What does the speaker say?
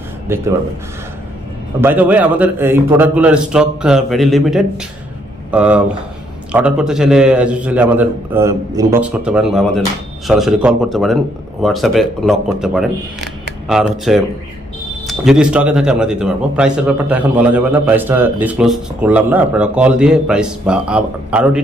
দেখতে পারবেন। By the way, আমাদের এই প্রোডাক্টগুলোর stock very limited. Order করতে চাইলে অ্যাজ ইউজুয়ালি আমাদের ইনবক্স করতে পারেন বা আমাদের সরাসরি কল করতে পারেন, হোয়াটসঅ্যাপে নক করতে পারেন। আর হচ্ছে যদি স্টকে থাকে আমরা দিতে পারবো। প্রাইসের ব্যাপারটা এখন বলা যাবে না, প্রাইসটা ডিসক্লোজ করলাম না, আপনারা কল দিয়ে প্রাইস বা আরও।